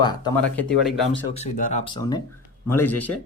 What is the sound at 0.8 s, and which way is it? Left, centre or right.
Speech, centre.